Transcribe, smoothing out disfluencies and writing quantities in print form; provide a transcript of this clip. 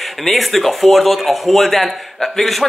Néztük a Fordot, a Holdent, végül is.